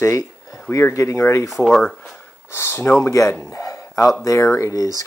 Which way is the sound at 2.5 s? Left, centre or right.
Left.